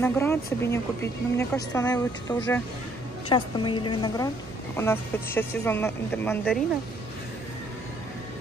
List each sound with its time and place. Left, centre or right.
0.0 s speech: centre